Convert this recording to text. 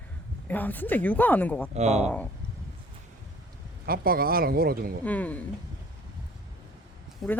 야, 진짜 육아하는 것 같다. 어. 아빠가 아랑 놀아주는 거. 우리.